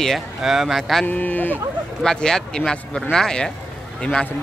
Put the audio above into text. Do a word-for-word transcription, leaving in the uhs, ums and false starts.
Ya, eh, makan empat sehat lima sempurna ya, lima.